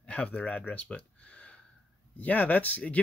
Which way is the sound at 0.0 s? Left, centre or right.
Left.